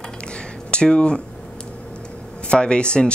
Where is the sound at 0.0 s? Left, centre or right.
Centre.